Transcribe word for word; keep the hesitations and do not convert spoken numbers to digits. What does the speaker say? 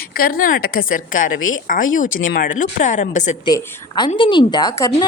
ಕರ್ನಾಟಕ ಸರ್ಕಾರವೇ ಆಯೋಜನೆ ಮಾಡಲು ಪ್ರಾರಂಭಿಸುತ್ತೆ. ಅಂದಿನಿಂದ ಕರ್ನಾಟಕ.